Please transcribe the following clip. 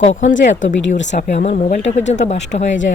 কখন যে এত ভিডিওর চাপে আমার মোবাইলটা পর্যন্ত বাস্ট হয়ে যায়।